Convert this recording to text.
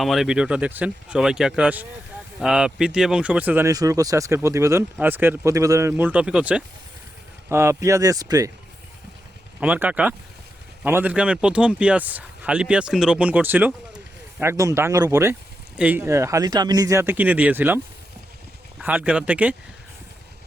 আমার এই ভিডিওটা দেখছেন সবাইকে একরাশ প্রীতি এবং শুভেচ্ছা জানিয়ে শুরু করছে আজকের প্রতিবেদন। আজকের প্রতিবেদনের মূল টপিক হচ্ছে পেঁয়াজের স্প্রে। আমার কাকা আমাদের গ্রামের প্রথম পেঁয়াজ, হালি পেঁয়াজ কিন্তু রোপণ করছিল একদম ডাঙ্গার উপরে। এই হালিটা আমি নিজে হাতে কিনে দিয়েছিলাম হাটগাড়া থেকে।